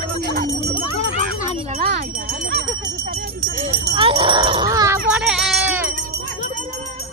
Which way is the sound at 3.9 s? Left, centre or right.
Centre.